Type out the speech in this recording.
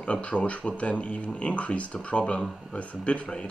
Approach would then even increase the problem with the bitrate.